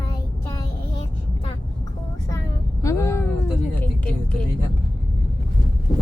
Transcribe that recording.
ใจเฮ็ดตะคู่สั่ง เออตัวนี้เนี่ย เก่ง จริงๆตัวนี้เนี่ย